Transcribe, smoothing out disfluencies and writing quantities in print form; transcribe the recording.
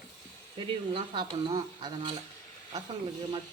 பெரியவங்களாம் சாப்பிட்ணும். அதனால் பசங்களுக்கு.